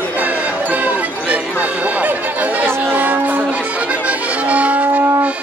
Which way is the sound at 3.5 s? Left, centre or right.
Right.